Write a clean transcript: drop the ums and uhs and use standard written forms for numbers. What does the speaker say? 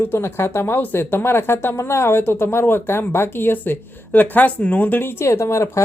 ખેડૂતોના ખાતામાં આવશે. તમારા ખાતામાં ના આવે તો તમારું આ કામ બાકી હશે. એટલે ખાસ નોંધણી છે તમારે.